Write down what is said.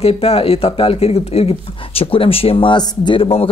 Į tą pelkę irgi čia kuriam šeimas, dirbam.